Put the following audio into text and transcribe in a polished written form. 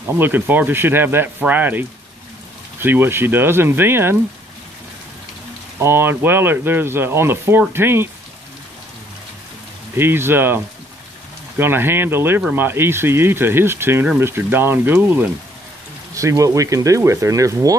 I'm looking forward to should have that Friday. See what she does. And then on, well, there's on the 14th, he's going to hand deliver my ECU to his tuner, Mr. Don Gould, and see what we can do with her. And there's one